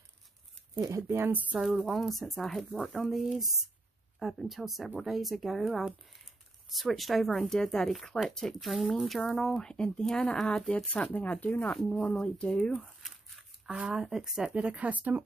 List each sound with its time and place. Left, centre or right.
0.8 s speech: right
1.9 s speech: centre
10.9 s speech: left
11.7 s speech: centre
12.8 s crumpling: centre
13.7 s speech: right
14.0 s speech: centre
14.5 s speech: right